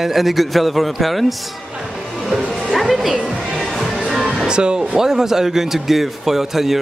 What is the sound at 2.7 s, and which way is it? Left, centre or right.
Speech, centre.